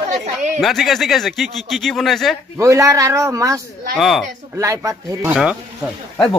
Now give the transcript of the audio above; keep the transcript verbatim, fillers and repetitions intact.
না, ঠিক আছে, ঠিক আছে। কি কি কি কি বনাইছে? ব্ৰইলাৰ আৰু মাছ। অ। লাই পাত হেৰি। হা?